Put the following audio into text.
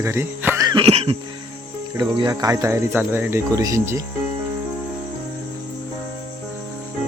घरी. इकडे बघूया काय तयारी चालू आहे डेकोरेशनची.